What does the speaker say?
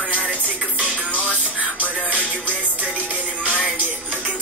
How to take a fucking loss, but I heard you read, studied, and admired it. Looking.